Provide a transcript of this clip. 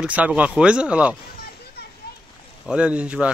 Que sabe alguma coisa? Olha lá. Olha onde a gente vai.